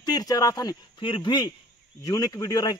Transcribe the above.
तीर चरा था नहीं, फिर भी यूनिक वीडियो रहे।